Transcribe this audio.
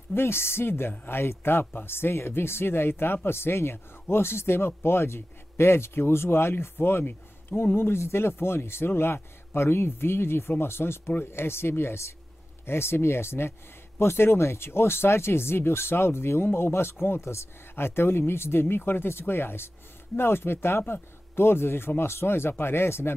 Vencida a etapa senha, o sistema pede que o usuário informe um número de telefone celular para o envio de informações por SMS, né? Posteriormente, o site exibe o saldo de uma ou mais contas até o limite de R$ 1.045. Na última etapa, todas as informações aparecem na